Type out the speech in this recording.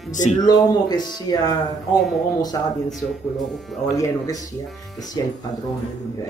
Sì. Dell'uomo che sia homo sapiens o quello o alieno che sia il padrone dell'universo.